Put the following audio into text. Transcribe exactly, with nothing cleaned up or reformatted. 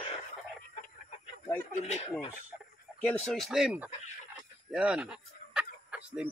White Lecnos. Kelso Slim. Yan. Slim.